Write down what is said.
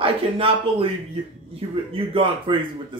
I cannot believe you've gone crazy with the